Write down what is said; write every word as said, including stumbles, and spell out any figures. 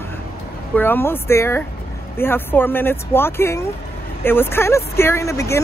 We're almost there. We have four minutes walking. It was kind of scary in the beginning.